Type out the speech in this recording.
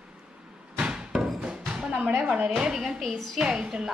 അപ്പോൾ നമ്മുടെ വളരെയധികം ടേസ്റ്റി ആയിട്ടുള്ള